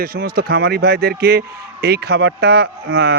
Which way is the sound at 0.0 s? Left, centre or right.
Right.